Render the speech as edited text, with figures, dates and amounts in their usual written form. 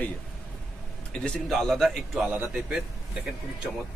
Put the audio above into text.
এই ড্রেসটা কিন্তু আলাদা, একটু আলাদা টাইপের, দেখেন খুবই চমৎকার।